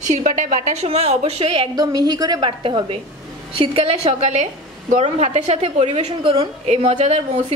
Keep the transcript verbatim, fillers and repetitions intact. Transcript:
শিলপাটায় butter সময় অবশ্যই একদম মিহি করে বাটতে হবে। শীতকালে সকালে গরম ভাতের সাথে পরিবেশন করুন এই মজাদার মৌসুমি।